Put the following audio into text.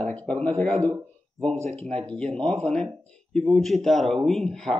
Aqui para o navegador, vamos aqui na guia nova, né? E vou digitar, ó, WinRAR.